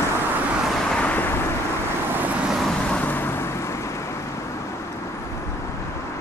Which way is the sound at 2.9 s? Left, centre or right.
Left.